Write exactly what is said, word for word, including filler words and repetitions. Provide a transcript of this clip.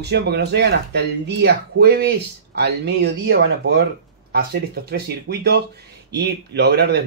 Porque no llegan hasta el día jueves al mediodía, van a poder hacer estos tres circuitos y lograr desbloquear.